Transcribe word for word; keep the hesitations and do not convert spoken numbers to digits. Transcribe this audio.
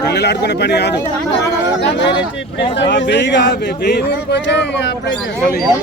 పిల్లలు ఆడుకునే పని కాదు. ఆ, వెయ్యి కాదు, వెయ్యి. మళ్ళీ.